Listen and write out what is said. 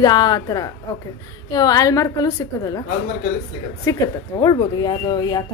ಆ ಥರ. ಓಕೆ, ಆಲ್ಮಾರ್ಕಲ್ಲೂ ಸಿಕ್ಕದಲ್ಲ? ಸಿಕ್ಕತ್ತೆ, ತೊಗೊಳ್ಬೋದು. ಯಾರು ಯಾವ.